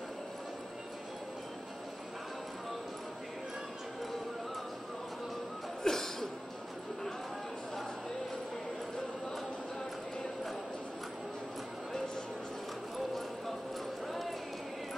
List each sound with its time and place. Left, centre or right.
5.9 s music: centre
14.0 s clip-clop: centre